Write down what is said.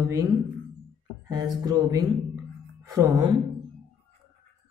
Growing from.